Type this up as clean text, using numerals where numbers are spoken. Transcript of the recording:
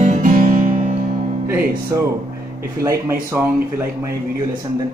Hey, so if you like my song, if you like my video lesson, then